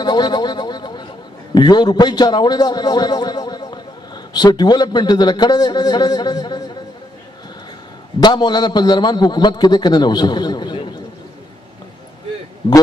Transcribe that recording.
یو روپۍ چا راوړې ده؟ څه ډیولپمنټ یې دله کړی دی؟ دا مولانا فضل الرحمن په حکومت کې دی که نه؟ اوس.